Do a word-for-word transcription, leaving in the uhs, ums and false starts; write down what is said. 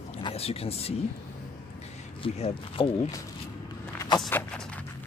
And as you can see, we have old asphalt.